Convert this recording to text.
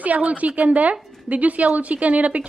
See a whole chicken there? Did you see a whole chicken in the picture?